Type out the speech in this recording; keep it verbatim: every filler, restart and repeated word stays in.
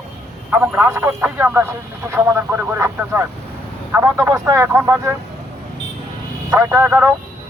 এবং রাজপথ থেকে আমরা সেই জিনিসটা সমাধান করে করে ফিরতে চাই। এমন অবস্থায় এখন বাজে ছয়টা এগারো।